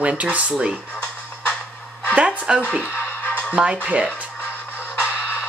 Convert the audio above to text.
Winter sleep. That's Opie, my pet.